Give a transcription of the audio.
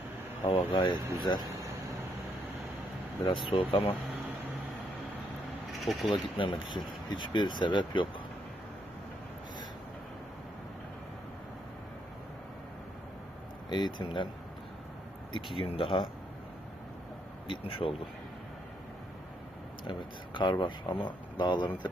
Hava gayet güzel. Biraz soğuk ama okula gitmemek için hiçbir sebep yok. Eğitimden 2 gün daha gitmiş oldu. Evet, kar var ama dağların